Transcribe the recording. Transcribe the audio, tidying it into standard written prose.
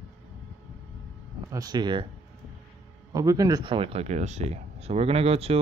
Let's see here. Well, we can just probably click it. Let's see. So we're gonna go to